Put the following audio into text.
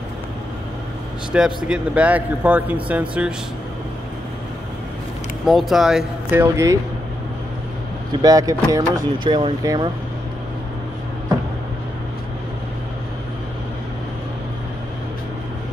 Steps to get in the back, your parking sensors, multi-tailgate, your backup cameras and your trailer and camera.